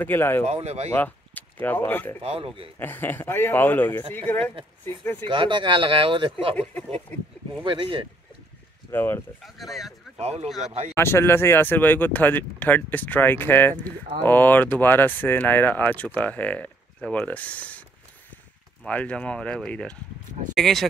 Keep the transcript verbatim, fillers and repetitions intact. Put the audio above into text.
के लाए हो, वाह क्या बात है, फाउल हो गया भाई, फाउल हो गया। सीख रहे सीखते सीखते कांटा कहाँ लगाया वो देखो, मुंह में नहीं है। जबरदस्त फाउल हो गया भाई। माशाल्लाह से यासिर भाई को third third strike है और दोबारा से नायरा आ चुका है। ज़बरदस्त माल जमा हो रहा है वही इधर। देखें।